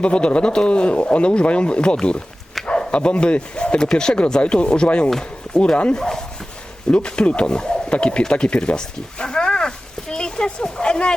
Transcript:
Wodorowe, no to one używają wodór. A bomby tego pierwszego rodzaju to używają uran lub pluton. Takie pierwiastki. Aha, czyli te są.